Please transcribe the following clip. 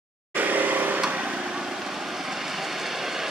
(no speech)